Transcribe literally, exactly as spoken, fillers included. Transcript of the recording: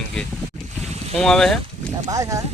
કે શું આવે છે?